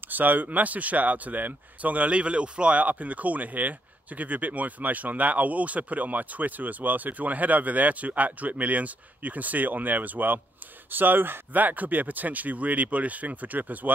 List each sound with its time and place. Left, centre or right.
0.1 s speech: right